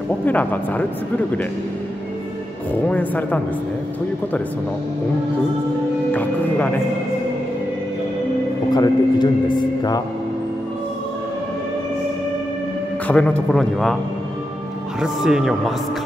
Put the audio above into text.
オペラがザルツブルグで公演されたんですね。ということで、その音符、楽譜がね置かれているんですが、壁のところにはアルセーニオ・マスカ。